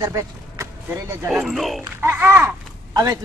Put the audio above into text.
इधर बैठ, तेरे लिए जगह। Oh no! अबे।